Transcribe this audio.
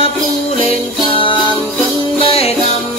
Pú lên than khửn đảy tham